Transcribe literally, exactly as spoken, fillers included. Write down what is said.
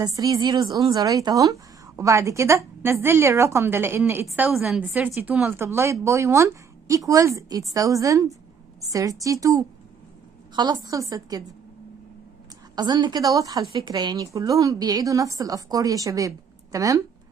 three zeros on the right اهم. وبعد كده نزل لي الرقم ده، لأن eight thousand thirty-two multiplied by one equals eight thousand thirty-two. خلاص، خلصت كده. أظن كده واضحة الفكرة، يعني كلهم بيعيدوا نفس الأفكار يا شباب، تمام.